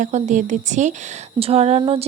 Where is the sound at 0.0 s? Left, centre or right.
Right.